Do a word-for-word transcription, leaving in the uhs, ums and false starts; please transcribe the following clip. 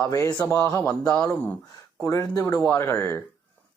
ஆவேசமாக வந்தாலும் குளிர்ந்து விடுவார்கள்.